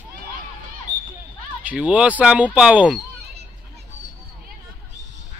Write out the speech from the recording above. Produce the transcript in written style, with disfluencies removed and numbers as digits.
Чего сам упал он?